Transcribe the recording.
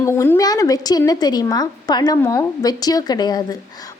உங்கள் உண்மையான வெற்றி என்ன தெரியுமா? பணமோ வெற்றியோ கிடையாது.